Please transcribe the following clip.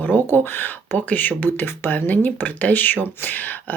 Року поки що бути впевнені про те, що